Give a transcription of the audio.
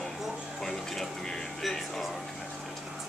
By looking at the moon, they are connected.